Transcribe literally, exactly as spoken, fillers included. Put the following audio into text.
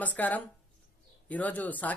నమస్కారం. ఈరోజు.